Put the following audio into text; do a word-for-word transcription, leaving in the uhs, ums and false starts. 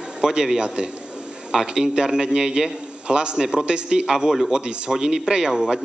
Po deviate. Ak internet nejde, hlasné protesty a vôľu odísť z hodiny prejavovať.